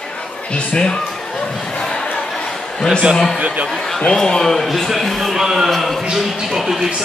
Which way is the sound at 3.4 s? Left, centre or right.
Right.